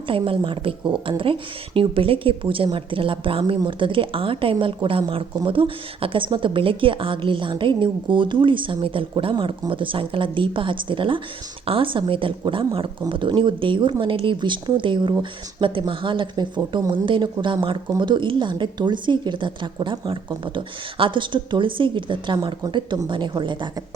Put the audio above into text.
ಟೈಮಲ್ಲಿ ಮಾಡಬೇಕು ಅಂದರೆ ನೀವು ಬೆಳಗ್ಗೆ ಪೂಜೆ ಮಾಡ್ತೀರಲ್ಲ ಬ್ರಾಹ್ಮಿ ಮುಹೂರ್ತದಲ್ಲಿ, ಆ ಟೈಮಲ್ಲಿ ಕೂಡ ಮಾಡ್ಕೊಬೋದು. ಅಕಸ್ಮಾತ್ ಬೆಳಗ್ಗೆ ಆಗಲಿಲ್ಲ ಅಂದರೆ ನೀವು ಗೋಧೂಳಿ ಸಮಯದಲ್ಲಿ ಕೂಡ ಮಾಡ್ಕೊಬೋದು. ಸಾಯಂಕಾಲ ದೀಪ ಹಚ್ತಿರಲ್ಲ ಆ ಸಮಯದಲ್ಲಿ ಕೂಡ ಮಾಡ್ಕೊಬೋದು. ನೀವು ದೇವ್ರ ಮನೇಲಿ ವಿಷ್ಣು ದೇವರು ಮತ್ತು ಮಹಾಲಕ್ಷ್ಮಿ ಫೋಟೋ ಮುಂದೆನೂ ಕೂಡ ಮಾಡ್ಕೊಬೋದು. ಇಲ್ಲ ಅಂದರೆ ತುಳಸಿ ಗಿಡದ ಹತ್ರ ಕೂಡ ಮಾಡ್ಕೊಬೋದು. ಆದಷ್ಟು ತುಳಸಿ ಗಿಡದ ಹತ್ರ ಮಾಡಿಕೊಂಡ್ರೆ ತುಂಬಾ ಒಳ್ಳೆಯದಾಗತ್ತೆ.